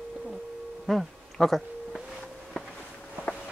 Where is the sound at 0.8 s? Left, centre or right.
Centre.